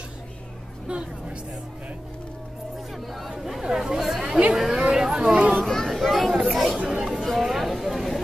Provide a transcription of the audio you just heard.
Beautiful.